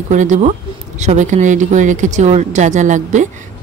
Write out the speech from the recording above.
করে দেব। সব এখানে রেডি করে রেখেছি, ওর যা যা লাগবে।